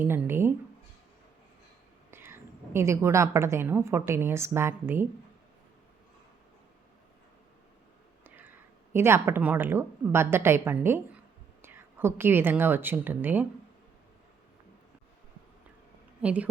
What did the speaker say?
అండి. ఇది కూడా అప్పటిదేను, 14 ఇయర్స్ బ్యాక్ది. ఇది అప్పటి మోడలు, బద్ద టైప్ అండి. హుక్ ఈ విధంగా వచ్చి ఉంటుంది. ఇది.